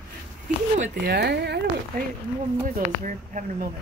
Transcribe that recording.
You know what they are. I don't. Wiggles. We're having a moment.